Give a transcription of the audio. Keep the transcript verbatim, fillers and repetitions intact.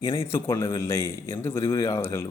இணைத்து கொள்ளவில்லை என்று விரிவுரையாளர்கள்.